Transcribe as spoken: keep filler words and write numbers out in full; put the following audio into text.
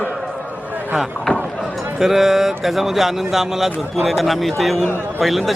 हां. तर अ, त्याच्यामध्ये आनंद आम्हाला आज भरपूर आहे, कारण आम्ही इथे येऊन पहिल्यांदा.